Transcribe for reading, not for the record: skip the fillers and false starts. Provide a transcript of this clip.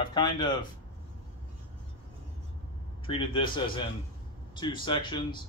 I've kind of treated this as in two sections.